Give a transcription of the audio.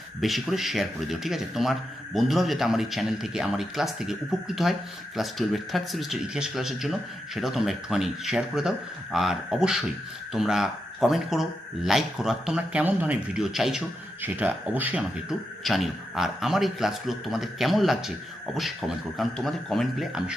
বেশি করে শেয়ার করে দিও, ঠিক আছে? তোমার বন্ধুরাও যাতে আমার এই চ্যানেল থেকে, আমার এই ক্লাস থেকে উপকৃত হয় ক্লাস 12-এর থার্ড সেমিস্টার ইতিহাস ক্লাসের জন্য, সেটাও তোমরা একটুখানি শেয়ার করে দাও। আর অবশ্যই তোমরা কমেন্ট করো, লাইক করো, আর তোমরা কেমন ধরনের ভিডিও চাইছো সেটা অবশ্যই আমাকে একটু জানিও। আর আমার এই ক্লাসগুলো তোমাদের কেমন লাগছে অবশ্যই কমেন্ট করো, কারণ তোমাদের কমেন্ট পেলে আমি